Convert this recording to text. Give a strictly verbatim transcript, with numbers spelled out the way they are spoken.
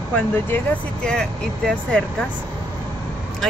Cuando llegas y te, y te acercas,